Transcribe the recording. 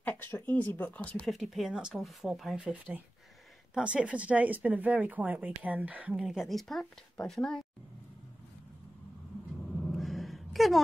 Extra easy book cost me 50p and that's gone for £4.50. That's it for today. It's been a very quiet weekend. I'm going to get these packed. Bye for now. Good morning.